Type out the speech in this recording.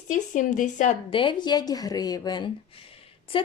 279 гривень. Це